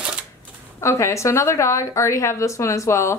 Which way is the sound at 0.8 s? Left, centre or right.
Left.